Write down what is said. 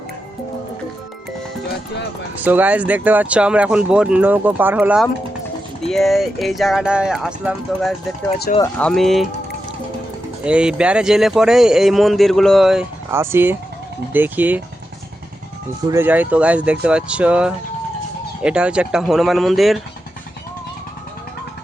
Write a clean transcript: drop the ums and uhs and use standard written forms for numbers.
So guys দেখতে পাচ্ছ আমরা এখন বোট নৌকো পার হলাম, দিয়ে এই জায়গাটায় আসলাম। তো গাইস দেখতে পাচ্ছ আমি এই ব্যারেজ এলে পরে এই মন্দিরগুলো আসি, দেখি, ঘুরে যাই। তো গাইস দেখতে পাচ্ছ এটা হচ্ছে একটা হনুমান মন্দির।